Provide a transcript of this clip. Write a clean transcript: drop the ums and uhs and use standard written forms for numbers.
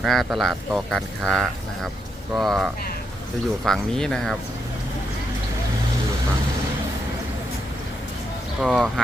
หน้าตลาดต่อการค้านะครับ ก็ จะอยู่ฝั่งนี้นะครับ อยู่ฝั่ง ก็